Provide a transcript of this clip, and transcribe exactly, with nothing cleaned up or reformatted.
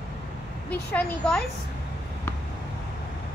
Be showing you guys.